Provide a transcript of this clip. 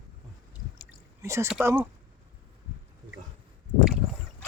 May isa sa paa mo. Diba?